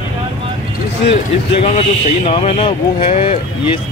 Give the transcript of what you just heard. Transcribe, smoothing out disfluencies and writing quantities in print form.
इस जगह का जो सही नाम है ना वो है ये।